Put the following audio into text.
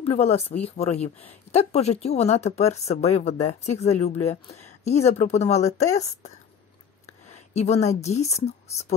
Залюблювала своїх ворогів. І так по життю вона тепер себе й веде, всіх залюблює. Їй запропонували тест, і вона дійсно сподобалася.